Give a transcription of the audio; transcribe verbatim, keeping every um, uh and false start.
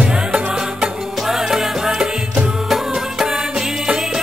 ધર્મ કુંવર હરિ કૃષ્ણની.